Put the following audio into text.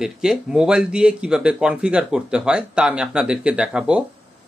Mobile দিয়ে কিভাবে configure করতে হয় তা আমি আপনাদেরকে দেখাবো।